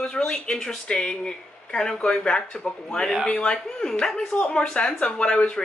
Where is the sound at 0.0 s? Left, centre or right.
Centre.